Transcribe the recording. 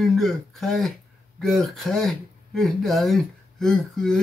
The cat is down.